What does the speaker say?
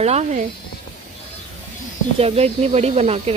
बड़ा है, जगह इतनी बड़ी बना के।